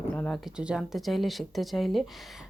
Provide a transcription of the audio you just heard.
আপনারা কিছু জানতে চাইলে, শিখতে চাইলে।